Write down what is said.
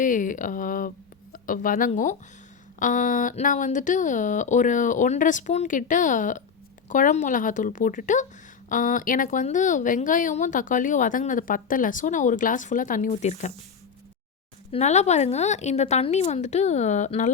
வதங்கும். நான் வந்துட்டு ஒரு 1.5 ஸ்பூன் கிட்ட குழம்பு மிளகாத்தூள் போட்டுட்டு, எனக்கு வந்து வெங்காயமும் தக்காளியும் வதங்கினது பத்தலை. ஸோ நான் ஒரு கிளாஸ் ஃபுல்லாக தண்ணி ஊற்றிருக்கேன். நல்லா பாருங்கள், இந்த தண்ணி வந்துட்டு நல்லா.